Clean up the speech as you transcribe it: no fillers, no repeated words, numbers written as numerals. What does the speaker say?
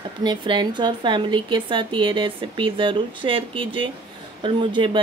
अपने फ्रेंड्स और फैमिली के साथ ये रेसिपी ज़रूर शेयर कीजिए और मुझे।